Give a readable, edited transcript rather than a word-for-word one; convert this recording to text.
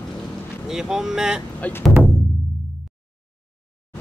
2本目。はい。